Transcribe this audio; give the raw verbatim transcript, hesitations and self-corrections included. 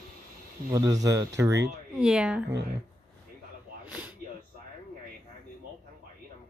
What is that to read? Yeah. Yeah. Hiện tại là khoảng chín giờ sáng ngày hai mươi mốt tháng bảy năm.